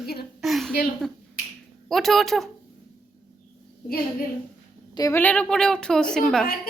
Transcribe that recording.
গেল গেল। ওঠো ওঠো। গেল গেল। টেবিলের উপরে ওঠো সিম্বা।